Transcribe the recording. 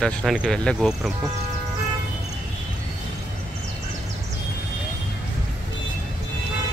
దర్శనానికి వెళ్ళే గోపురము.